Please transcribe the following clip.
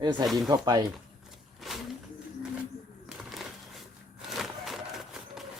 ก็จะใส่ดินเข้าไป